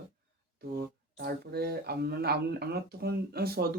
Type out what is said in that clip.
তো তারপরে আপনার তখন।